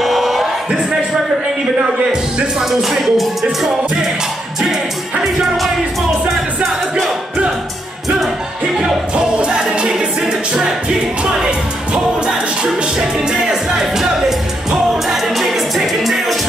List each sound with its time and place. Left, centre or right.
0.0 s crowd: centre
2.6 s music: centre
4.6 s music: centre
8.7 s music: centre
15.0 s music: centre